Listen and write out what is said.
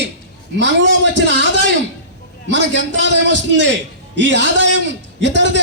మనలో వచ్చిన ఆదాయం, మనకు ఎంత ఆదాయం వస్తుంది, ఈ ఆదాయం ఇతర.